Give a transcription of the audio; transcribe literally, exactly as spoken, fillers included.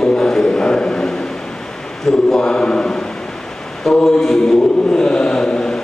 Ông Hoa Thiệu nói rằng: thưa quan, tôi chỉ muốn.